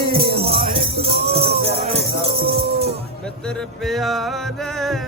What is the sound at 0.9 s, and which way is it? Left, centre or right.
Music, right.